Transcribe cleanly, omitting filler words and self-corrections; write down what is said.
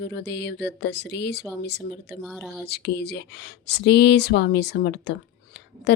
गुरुदेव दत्त, श्री स्वामी समर्थ महाराज की जय. श्री स्वामी समर्थ. तर.